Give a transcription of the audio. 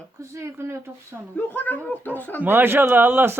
Kuzey güney 90. Yok anam yok 90. Maşallah Allah.